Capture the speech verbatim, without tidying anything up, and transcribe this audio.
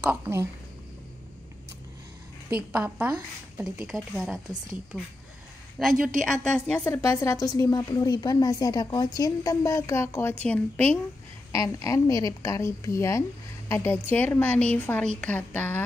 Kok nih. Big Papa beli tiga dua ratus ribu. Lanjut di atasnya serba seratus lima puluh ribuan masih ada kocin tembaga, kocin pink, N N mirip Karibian, ada Germany variegata.